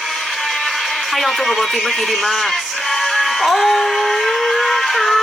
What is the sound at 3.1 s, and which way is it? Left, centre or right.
Music, centre.